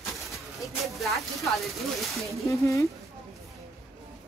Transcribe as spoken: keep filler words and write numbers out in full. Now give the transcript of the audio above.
एक मैं ब्लैक दिखा देती हूँ इसमें ही। हम्म।